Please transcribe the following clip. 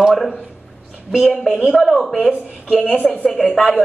Bienvenido López, quien es el secretario